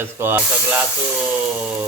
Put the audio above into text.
వేసుకోవాలి. ఒక గ్లాసు.